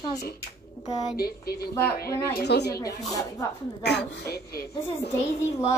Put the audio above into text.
Smells good. But we're not using the perfume that we bought from the dollar store. This is Daisy Love.